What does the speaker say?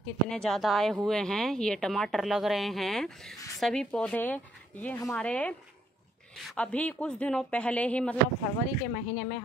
कितने ज़्यादा आए हुए हैं, ये टमाटर लग रहे हैं सभी पौधे। ये हमारे अभी कुछ दिनों पहले ही, मतलब फरवरी के महीने में।